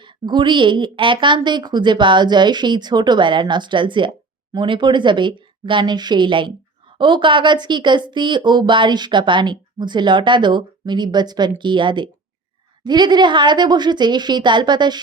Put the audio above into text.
ঘুরিয়েই একান্তই খুঁজে পাওয়া যায় সেই ছোটবেলার নস্টালজিয়া। মনে পড়ে যাবে গানের সেই লাইন, ও কাগজ কি কস্তি ও বারিশ কা পানি, মুঝে লটা দো মেরি বচপন কি ইয়াদে। ধীরে ধীরে হারাতে বসেছে সেই তালপাতার।